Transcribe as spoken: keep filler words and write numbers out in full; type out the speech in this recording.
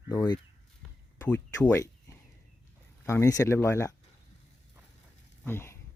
โดย ผู้ช่วย ฝั่งนี้เสร็จเรียบร้อยแล้ว นี่